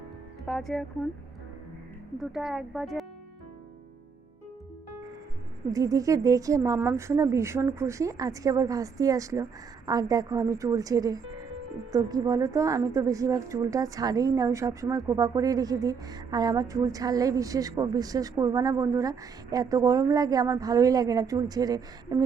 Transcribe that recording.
বাজে এখন 2টা 1 বাজে। দিদিকে দেখে মাম্মাম সোনা ভীষণ খুশি, আজকে আবার ভাস্তি আসলো। আর দেখো আমি চুল ছেড়ে, তো কি বলো তো, আমি তো বেশিরভাগ চুলটা ছাড়েই না, আমি সবসময় খোপা করেই রেখে দিই। আর আমার চুল ছাড়লেই বিশ্বাস করবা না বন্ধুরা, এত গরম লাগে, আমার ভালোই লাগে না চুল ছেড়ে। এমনি।